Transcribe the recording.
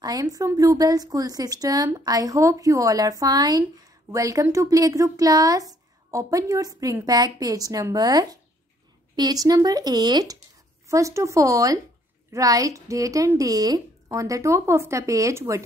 I am from Bluebell School System. I hope you all are fine. Welcome to Playgroup class. Open your Springpack page number 8. First of all, write date and day on the top of the page. What